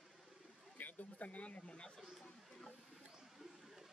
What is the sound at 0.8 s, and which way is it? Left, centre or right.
Speech, left.